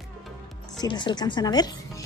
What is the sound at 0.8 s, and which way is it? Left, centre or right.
Speech, centre.